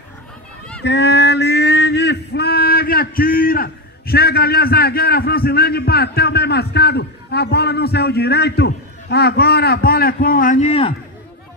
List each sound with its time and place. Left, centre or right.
0.8 s male singing: left